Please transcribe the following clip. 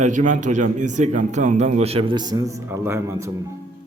Ercüment Hocam Instagram kanalından ulaşabilirsiniz. Allah'a emanet olun.